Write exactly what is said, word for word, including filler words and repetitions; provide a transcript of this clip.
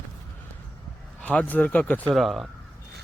हाच जर का कचरा.